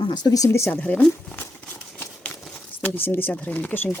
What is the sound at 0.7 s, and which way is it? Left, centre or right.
Speech, centre.